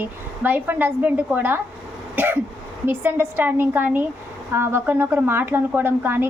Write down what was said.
Wife and husband కూడా misunderstanding కానీ, ఒకరినొకరు మాటలు అనుకోవడం కానీ.